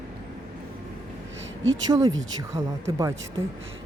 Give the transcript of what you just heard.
І чоловічі халати, бачите.